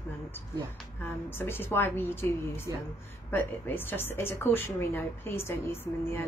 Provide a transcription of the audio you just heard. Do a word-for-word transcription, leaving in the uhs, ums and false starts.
Yeah. Um, so which is why we do use Yeah. them. But it, it's just, it's a cautionary note. Please don't use them in the early.